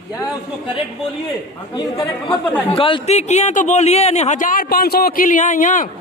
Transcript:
या उसको करेक्ट बोलिए, इनकरेक्ट मत बताइए। गलती किया तो बोलिए, नहीं 1500 वकील यहाँ।